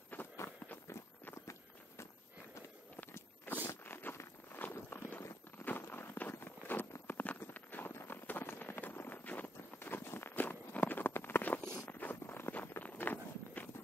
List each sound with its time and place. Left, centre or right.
0.1 s run: left
1.3 s walk: left
3.1 s walk: left
3.6 s zipper: left
4.8 s walk: left
7.1 s clip-clop: left
8.3 s clip-clop: left
11.9 s walk: left